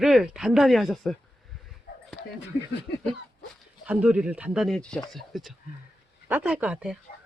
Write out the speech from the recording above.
단단히 하셨어요. 단도리를 단단히 해주셨어요. 그쵸? 따뜻할 것 같아요.